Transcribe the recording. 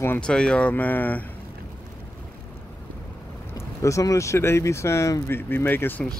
Want to tell y'all, man, but some of the shit that he be saying be making some